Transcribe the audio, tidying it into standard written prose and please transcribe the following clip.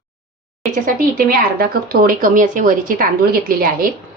त्याच्यासाठी इथे मी अर्धा कप थोडे कमी असे वरीचे तांदूळ घेतलेले आहेत.